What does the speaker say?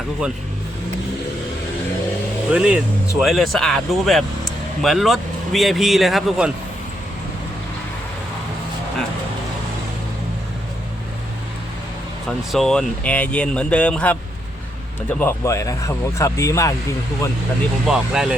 ทุกคน พื้นนี่สวยเลยสะอาดดูแบบเหมือนรถ VIP เลยครับทุกคน อ่ะ คอนโซลแอร์เย็นเหมือนเดิมครับ มันจะบอกบ่อยนะครับว่าขับดีมากจริงๆทุกคนคันนี้ผมบอกได้เลย